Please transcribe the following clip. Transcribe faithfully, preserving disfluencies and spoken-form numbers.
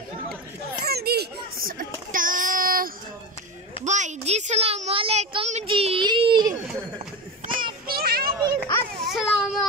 भाई जी सलाम अलैकुम जी। अस्सलाम।